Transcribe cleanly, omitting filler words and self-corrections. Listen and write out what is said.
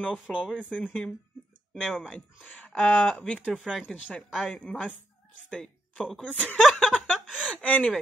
No flowers in him. Never mind. Victor Frankenstein, I must stay focused. Anyway.